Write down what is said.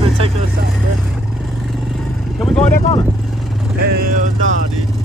Take us out, bro. Can we go in that corner? Hell nah, dude.